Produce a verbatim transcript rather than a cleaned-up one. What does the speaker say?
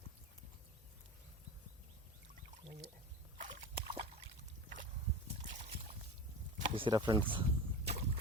చూసిరా ఫ్రెండ్స్.